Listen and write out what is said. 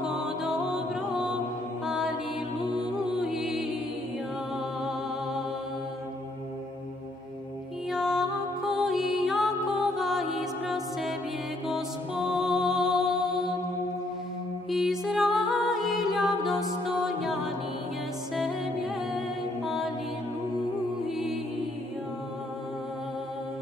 Dobro, aliluja. Яко Иакова избра себе Господь, Израиля в достояние себе, аллилуйя.